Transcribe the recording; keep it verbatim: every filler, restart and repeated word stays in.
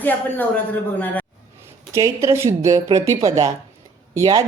आपण नवरात्र बघणार. चैत्र शुद्ध प्रतिपदा या.